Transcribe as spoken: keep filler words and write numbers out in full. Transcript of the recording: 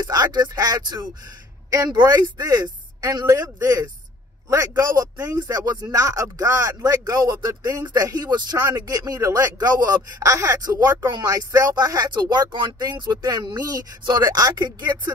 I just had to embrace this and live this. Let go of things that was not of God. Let go of the things that he was trying to get me to let go of. I had to work on myself. I had to work on things within me so that I could get to